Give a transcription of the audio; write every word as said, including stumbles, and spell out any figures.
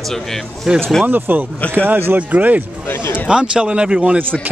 Game. It's wonderful. You guys look great. Thank you. I'm telling everyone it's the